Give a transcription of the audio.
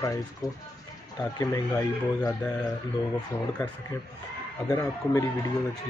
Price को, ताकि महंगाई बहुत ज़्यादा है, लोग अफोर्ड कर सकें। अगर आपको मेरी वीडियो अच्छी।